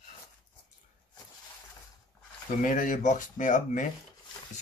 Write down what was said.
तो मेरा ये बॉक्स में अब मैं।